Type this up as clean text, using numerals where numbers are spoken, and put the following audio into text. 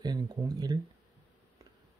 N01.